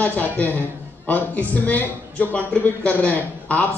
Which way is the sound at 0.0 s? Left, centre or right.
Left.